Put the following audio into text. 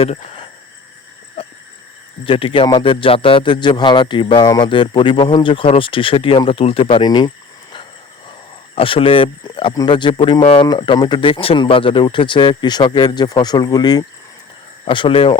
যেটিকে আমাদের যাতায়াতের যে ভাড়াটি বা আমাদের পরিবহন যে খরচটি সেটি আমরা তুলতে পারিনি। আসলে আপনারা যে পরিমাণ টমেটো দেখছেন বাজারে উঠেছে, কৃষকের যে ফসলগুলি আসলে।